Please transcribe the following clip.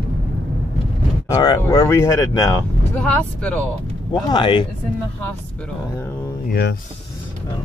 All right, where are we headed now? To the hospital. Why? It's in the hospital. Oh, yes. I don't